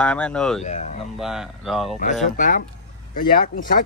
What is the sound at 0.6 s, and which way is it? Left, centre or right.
Speech, centre.